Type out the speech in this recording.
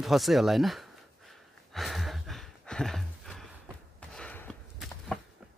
फर्स्टै होला हैन।